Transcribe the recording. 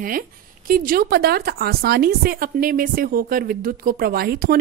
हैं कि जो पदार्थ आसानी से अपने में से होकर विद्युत को प्रवाहित होने।